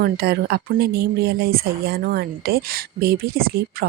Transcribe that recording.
ఉంటారు. అప్పుడు నేను ఏం రియలైజ్ అయ్యాను అంటే బేబీకి స్లీప్.